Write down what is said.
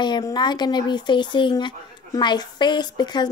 I am not going to be facing my face because